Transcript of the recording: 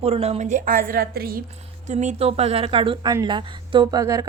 पूर्ण म्हणजे आज रात्री तुम्ही तो पगार काढून आणला, तो पगार.